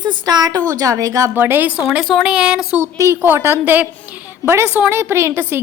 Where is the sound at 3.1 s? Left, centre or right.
Right.